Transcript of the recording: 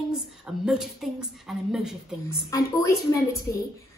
Emotive things and emotive things. And always remember to be